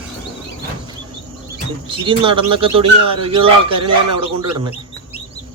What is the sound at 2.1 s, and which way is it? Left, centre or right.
Speech, centre.